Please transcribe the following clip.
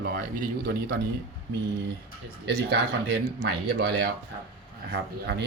ร้อยวิทยุตัวนี้ตอนนี้มี SD card content ใหม่เรียบร้อยแล้ว ครับ นะครับคราวนี้